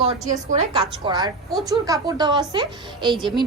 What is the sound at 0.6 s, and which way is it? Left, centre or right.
A woman's voice, centre.